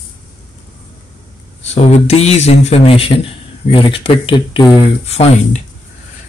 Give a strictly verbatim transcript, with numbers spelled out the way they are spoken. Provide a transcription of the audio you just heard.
So with these information, we are expected to find